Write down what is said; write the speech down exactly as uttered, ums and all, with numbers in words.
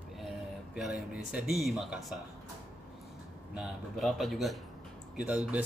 Eh, Piala Indonesia di Makassar. Nah, beberapa juga kita.